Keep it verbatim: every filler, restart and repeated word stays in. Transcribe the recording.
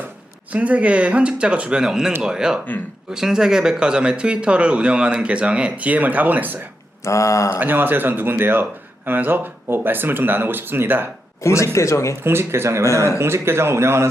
신세계 현직자가 주변에 없는 거예요. 음. 그 신세계 백화점의 트위터를 운영하는 계정에 디엠을 다 보냈어요. 아. 안녕하세요, 전 누군데요 하면서 뭐 말씀을 좀 나누고 싶습니다. 공식 계정에? 공식 계정에. 왜냐면 네. 공식 계정을 운영하는